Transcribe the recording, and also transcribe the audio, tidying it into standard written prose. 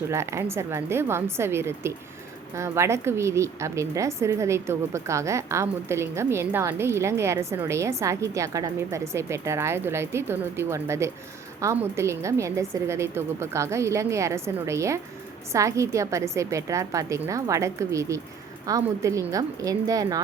Answer வந்து வம்சவிருத்தி. வடக்கு வீதி அப்படின்ற சிறுகதை தொகுப்புக்காக ஆ. முத்துலிங்கம் எந்த ஆண்டு இலங்கை அரசனுடைய சாகித்ய அகாடமி பரிசை பெற்றார்? 1999. ஆ. முத்துலிங்கம் எந்த சிறுகதை தொகுப்புக்காக இலங்கை அரசனுடைய சாகித்யா பரிசை பெற்றார்? பார்த்தீங்கன்னா வடக்கு வீதி. ஆ. முத்துலிங்கம் எந்த